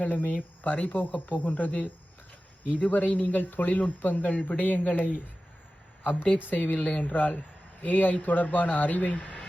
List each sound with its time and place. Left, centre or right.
0.1 s speech: left
6.0 s speech: left
6.7 s speech: left
7.1 s a man's voice: left
9.1 s a sound: centre